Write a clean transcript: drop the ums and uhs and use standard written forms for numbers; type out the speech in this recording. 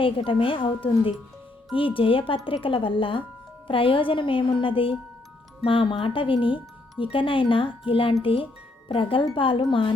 రేగటమే అవుతుంది. ఈ జయపత్రికల వల్ల ప్రయోజనమేమున్నది? మా మాట విని ఇకనైనా ఇలాంటి ప్రగల్భాలు.